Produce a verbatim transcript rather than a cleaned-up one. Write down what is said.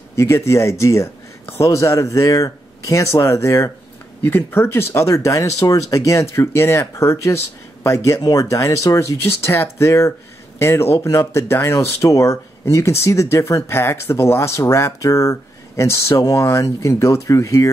You get the idea. Close out of there, cancel out of there. You can purchase other dinosaurs, again, through in-app purchase by Get More Dinosaurs. You just tap there and it'll open up the Dino store, and you can see the different packs, the Velociraptor and so on. You can go through here.